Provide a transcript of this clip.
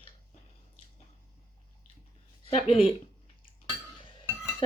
แซ่บอีหลี